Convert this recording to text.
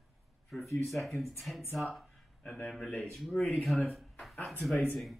For a few seconds, tense up and then release. Really kind of activating.